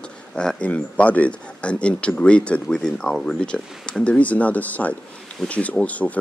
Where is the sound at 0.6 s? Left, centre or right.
Centre.